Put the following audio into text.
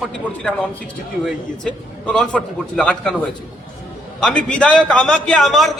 144 ছিল, এখন 163 হয়ে গিয়েছে, তো 144 ছিল, আটকানো হয়েছে। আমি বিধায়ক, আমাকে আমার